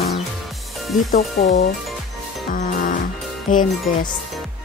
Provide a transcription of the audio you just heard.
Dito ko i-invest.